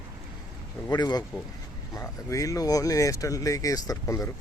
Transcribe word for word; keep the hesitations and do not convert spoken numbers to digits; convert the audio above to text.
ఎవడు ఇవ్వకపో. మా వీళ్ళు ఓన్లీ నేషనల్ డేకే ఇస్తారు కొందరు.